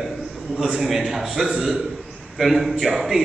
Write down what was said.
户口成员他食指跟脚对。